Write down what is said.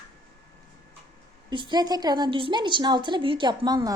Üstüne tekrardan düzmen için altını büyük yapman lazım.